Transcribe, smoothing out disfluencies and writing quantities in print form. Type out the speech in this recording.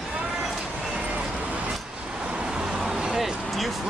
Hey, do you